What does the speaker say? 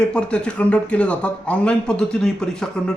Paper त्याचे conduct केले जातात. ऑनलाईन पद्धतीने ही परीक्षा कंडक्ट.